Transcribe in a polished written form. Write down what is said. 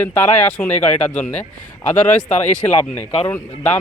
তারাই আসুন এই গাড়িটার জন্যে, আদারওয়াইজ তারা এসে লাভ নেই, কারণ দাম।